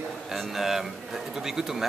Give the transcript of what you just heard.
And it would be good to